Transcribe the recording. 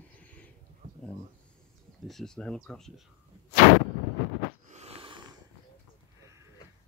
And this is the Hill of Crosses.